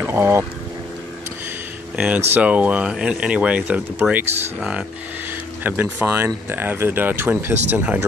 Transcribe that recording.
At all. And so anyway, the brakes have been fine. The Avid twin piston hydraulic.